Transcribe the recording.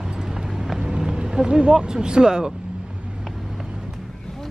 Because we walk too slow.